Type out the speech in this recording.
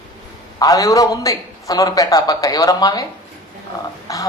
ఆమె ఎవరో ఉంది సిల్వర్పేట పక్క, ఎవరమ్మా ఆమె?